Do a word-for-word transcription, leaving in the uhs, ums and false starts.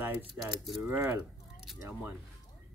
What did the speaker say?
Lifestyle to the world. Yeah, man.